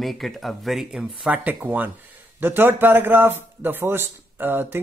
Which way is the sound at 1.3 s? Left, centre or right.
Right.